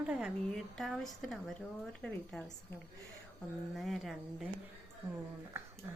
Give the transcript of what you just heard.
വീട്ടാവശ്യത്തിന്, അവരവരുടെ വീട്ടാവശ്യത്തിനുള്ള 1, 2, 3.